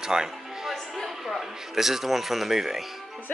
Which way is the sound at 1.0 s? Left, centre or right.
Centre.